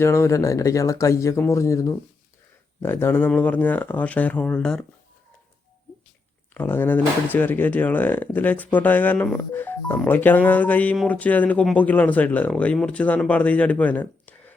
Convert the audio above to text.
വേണം വരാൻ. അതിന്റെ ഇടയ്ക്ക് ആളെ കൈയൊക്കെ മുറിഞ്ഞിരുന്നു. ഇതാണ് നമ്മൾ പറഞ്ഞ ആ ഷെയർ ഹോൾഡർ. ആളങ്ങനെ അതിനെ പിടിച്ച് കയറി കയറ്റി. ആളെ ഇതിൽ എക്സ്പേർട്ടായ കാരണം നമ്മളൊക്കെ ആണെങ്കിൽ അത് കൈ മുറിച്ച് അതിന് കൊമ്പൊക്കെയുള്ളതാണ് സൈഡിൽ. നമ്മൾ കൈ മുറിച്ച് സാധനം പാടത്തേക്ക് ചാടിപ്പോയേനെ.